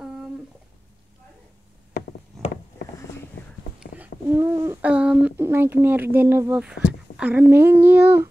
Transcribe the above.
Но майка ми е родена в Армения.